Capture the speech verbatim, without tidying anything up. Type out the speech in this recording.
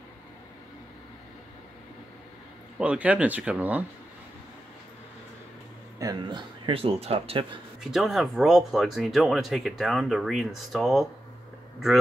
Well, the cabinets are coming along. And here's a little top tip. If you don't have Rawlplugs and you don't want to take it down to reinstall, drill.